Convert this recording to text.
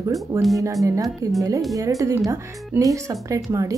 ಒಂದಿನ ನೆನೆ ಹಾಕಿದ ಮೇಲೆ 2 ದಿನ ನೀರು ಸಪ್ರೇಟ್ ಮಾಡಿ.